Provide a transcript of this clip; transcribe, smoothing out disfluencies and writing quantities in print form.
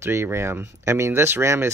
3 RAM. I mean, this RAM is